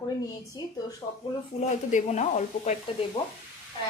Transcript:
করে নিয়েছি, তো সবগুলো ফুল হয়তো দেবো না, অল্প কয়েকটা দেবো।